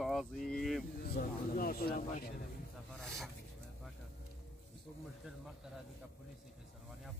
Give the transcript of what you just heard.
العظیم۔ سفر آسان۔ پاکہ مشکل مخترا بیکہ پولیس کے سروانیا۔